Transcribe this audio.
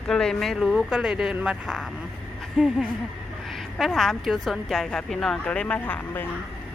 ก็เลยไม่รู้ก็เลยเดินมาถาม ไปถามจุดสนใจค่ะ พี่น้องก็เลยมาถามเบิง